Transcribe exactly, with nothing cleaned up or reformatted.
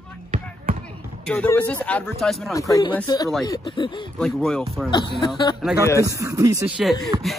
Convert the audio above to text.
So there was this advertisement on Craigslist for like, like royal thrones, you know? And I got Yeah. this piece of shit.